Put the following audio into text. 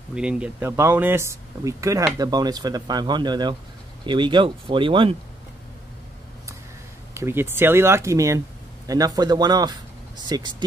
We didn't get the bonus. We could have the bonus for the 500 though. Here we go. 41. Can we get silly lucky, man? Enough for the one-off. 60.